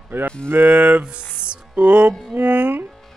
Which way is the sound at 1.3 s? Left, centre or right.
Right.